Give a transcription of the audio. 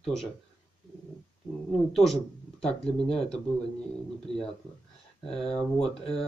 Тоже, ну, тоже так для меня это было неприятно. Вот.